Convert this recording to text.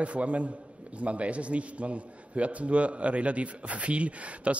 Reformen, man weiß es nicht, man hört nur relativ viel, dass